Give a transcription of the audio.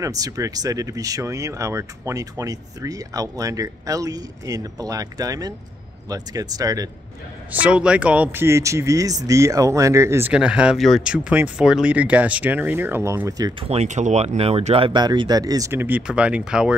I'm super excited to be showing you our 2023 Outlander LE in Black Diamond. Let's get started. So like all PHEVs, the Outlander is going to have your 2.4 liter gas generator along with your 20 kilowatt an hour drive battery that is going to be providing power.